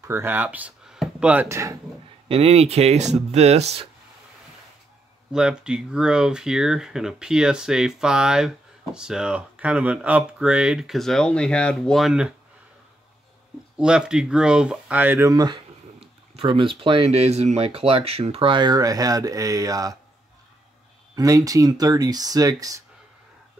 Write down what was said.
Perhaps. But in any case, this Lefty Grove here in a PSA 5. So kind of an upgrade because I only had one Lefty Grove item from his playing days in my collection prior. I had a 1936